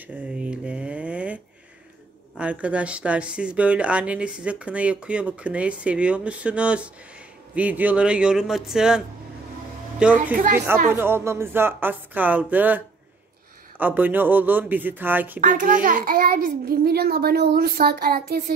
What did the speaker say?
Şöyle. Arkadaşlar, siz böyle anneniz size kına yakıyor mu? Kınayı seviyor musunuz? Videolara yorum atın. 400 bin abone olmamıza az kaldı. Abone olun, bizi takip edin. Arkadaşlar, eğer biz 1 milyon abone olursak Alaaddin.